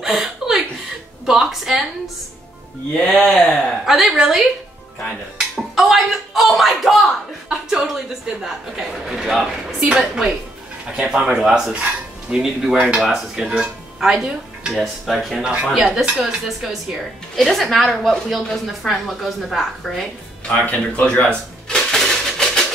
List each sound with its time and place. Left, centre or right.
0.0 s chuckle: centre
1.2 s a woman's voice: centre
3.8 s a woman's voice: centre
11.7 s speech: centre
12.4 s a man's voice: centre
20.4 s speech: centre
21.6 s a sound: centre